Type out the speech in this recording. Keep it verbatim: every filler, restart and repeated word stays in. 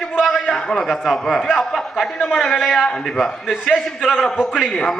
போடுவாங்க ஐயா. எவ்வளவு கஷ்டம் அப்ப. ஐயோ, அப்பா கடினமான வேலையா. கண்டிப்பா. இந்த சேசிப் சொல்றாங்கள பொக்குலிங்க. ஆமா.